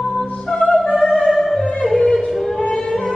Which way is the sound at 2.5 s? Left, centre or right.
Left.